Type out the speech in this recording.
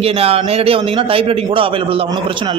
இங்கே நேரடியாக வந்தீங்கன்னா டைப் ரைட்டிங் கூட அவைலபிள் தான், ஒன்றும் பிரச்சனை இல்லை.